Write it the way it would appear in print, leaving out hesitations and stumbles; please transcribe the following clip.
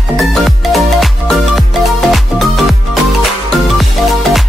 (no speech)